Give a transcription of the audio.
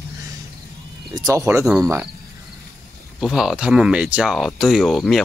着火了怎么办？不怕，他们每家啊都有灭。